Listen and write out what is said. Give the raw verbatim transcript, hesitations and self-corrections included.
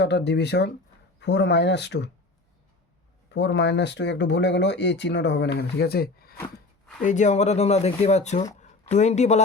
অর্থাৎ division four minus two four minus two একটু ভুলে গেলো এই চিহ্নটা হবে না এখানে ঠিক আছে এই যে অঙ্কটা তোমরা দেখতে পাচ্ছ টোয়েন্টি প্লাস।